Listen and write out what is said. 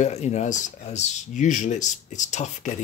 You know, as usual, it's tough getting.